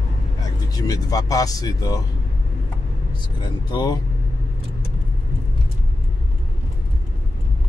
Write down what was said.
Jak widzimy, dwa pasy do skrętu.